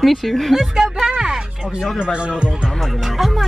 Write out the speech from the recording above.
Me too. Let's go back. Okay, you all get back on your own time. I'm not getting out. Oh my